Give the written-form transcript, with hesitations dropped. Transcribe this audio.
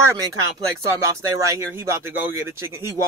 Apartment complex talking about stay right here. He about to go get a chicken. He